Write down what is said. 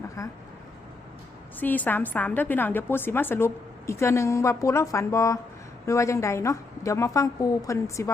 นะคะ 433 เด้อพี่น้อง เดี๋ยวปู่สิมาสรุปอีกเทื่อนึงว่าปู่ลาวฝันบ่ หรือว่าจั่งใดเนาะ เดี๋ยวมาฟังปู่เพิ่นสิเว้า